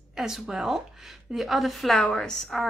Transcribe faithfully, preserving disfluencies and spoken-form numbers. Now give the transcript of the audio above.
as well. The other flowers are.